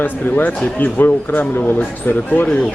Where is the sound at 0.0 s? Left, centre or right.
Left.